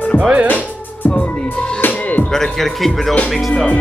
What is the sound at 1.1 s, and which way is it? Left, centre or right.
Music, centre.